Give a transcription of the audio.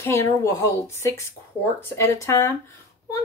Canner will hold 6 quarts at a time.